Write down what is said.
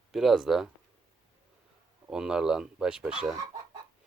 Biraz da onlarla baş başa.